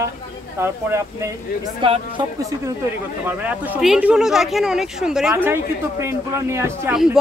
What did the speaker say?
তারপরে আপনি স্কার্ট সবকিছু কিন্তু তৈরি করতে পারবেন। এত সুন্দর প্রিন্টগুলো দেখেন অনেক সুন্দর। এগুলো বাছাইকৃত প্রিন্টগুলো নিয়ে আসছে।